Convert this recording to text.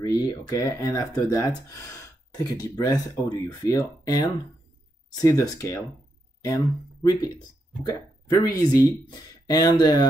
Okay, and after that, take a deep breath. How do you feel? And see the scale and repeat. Okay, very easy. And